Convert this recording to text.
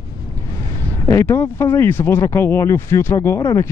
Então eu vou fazer isso, vou trocar o óleo e o filtro agora, né, que